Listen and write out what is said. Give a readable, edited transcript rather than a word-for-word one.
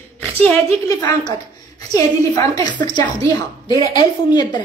أختي هذيك اللي في عنقك، أختي هذه اللي في عنقي خصك تاخديها، دايرة 1100 درهم.